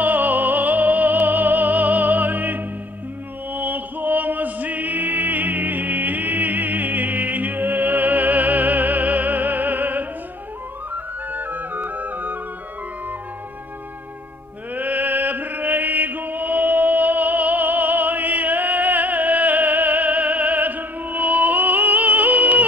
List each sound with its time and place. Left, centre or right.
0.0 s music: right
14.7 s chant: right